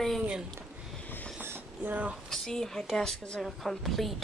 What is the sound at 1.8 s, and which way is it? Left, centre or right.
Speech, right.